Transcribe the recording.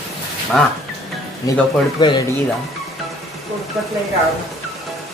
మా నీకు ఒక కొడుకు అడిగిదా? కొడుకట్లే కాదు.